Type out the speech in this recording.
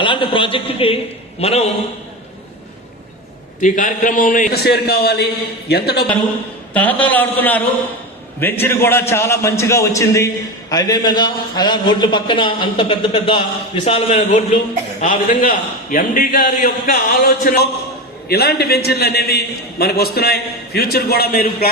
అలాంటి ప్రాజెక్టుకి మనం ఈ కార్యక్రమంలో ఎంత షేర్ కావాలి, ఎంత డబ్బు తహతహలాడుతున్నారు. వెంచర్ కూడా చాలా మంచిగా వచ్చింది. హైవే మీద అలా రోడ్లు పక్కన అంత పెద్ద పెద్ద విశాలమైన రోడ్లు. ఆ విధంగా ఎండి గారి యొక్క ఆలోచన ఇలాంటి వెంచర్లు అనేవి మనకు వస్తున్నాయి. ఫ్యూచర్ కూడా మీరు.